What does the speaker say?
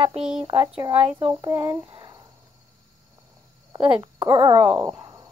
Happy you got your eyes open? Good girl.